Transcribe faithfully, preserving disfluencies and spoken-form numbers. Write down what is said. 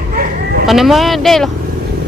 Còn nếu mà đây là.